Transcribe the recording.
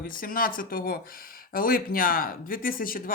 Від 17 липня.